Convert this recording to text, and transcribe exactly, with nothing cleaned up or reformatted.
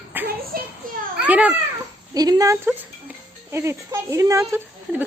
Karışık diyor. Kerem, elimden tut. Evet, elimden tut. Hadi bakalım.